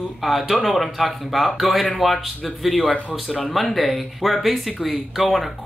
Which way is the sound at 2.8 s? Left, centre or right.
Left.